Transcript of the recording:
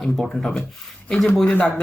Important হবে। এই যে বইতে দাগ।